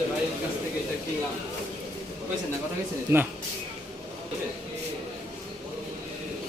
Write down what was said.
ভাইয়ের কাছ থেকে এটা কিনলাম। কইছেন না কথা কইছেন? না।